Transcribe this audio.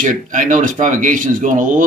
I noticed propagation is going a little